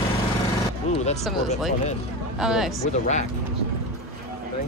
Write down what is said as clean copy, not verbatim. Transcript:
Ooh, that's Some of those lights. Corvette front end. Oh, nice. With a rack.